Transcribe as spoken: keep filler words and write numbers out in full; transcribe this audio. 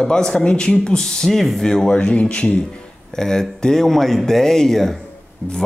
É basicamente impossível a gente é, ter uma ideia.